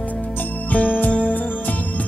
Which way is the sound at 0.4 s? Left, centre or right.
Left.